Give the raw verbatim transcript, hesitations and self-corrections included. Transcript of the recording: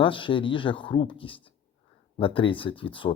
Нас ще ріже хрупкість на тридцять відсотків.